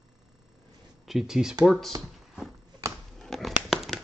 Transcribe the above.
GT Sports.